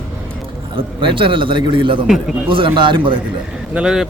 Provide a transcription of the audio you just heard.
അത് പ്രേക്ഷകരല്ല തലയ്ക്ക് പിടിക്കില്ലാത്ത big boss കണ്ട ആരും പറയത്തില്ല. ഇന്നലെ.